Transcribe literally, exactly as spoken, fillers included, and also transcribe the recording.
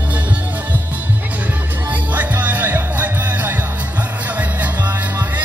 Oi kaeraja, oi kaeraja, karga välja kaema.